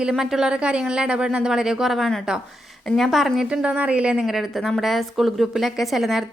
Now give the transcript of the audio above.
മറ്റുള്ളവരുടെ കാര്യങ്ങളിൽ ഇടപെടുന്നത് വളരെ കുറവാണ് കേട്ടോ. ഞാൻ പറഞ്ഞിട്ടുണ്ടോയെന്ന് അറിയില്ലേ നിങ്ങളുടെ അടുത്ത്, നമ്മുടെ സ്കൂൾ ഗ്രൂപ്പിലൊക്കെ ചില നേരത്തെ.